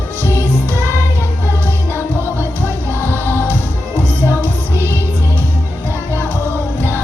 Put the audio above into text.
Чиста, як перлина, мова твоя, у всьому світі така одна.